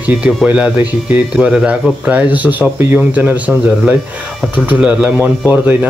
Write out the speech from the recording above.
त्यो पहिलादेखि केही गरेर आएको। प्रायः जसो सबै यङ जेनेरेसन्सहरूलाई, ठुल्ठुलोहरूलाई मन पर्दैन।